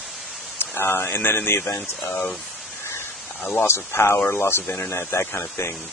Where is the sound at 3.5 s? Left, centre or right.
Left.